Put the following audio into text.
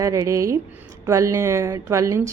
Ready అయ్యి 12 నుంచి.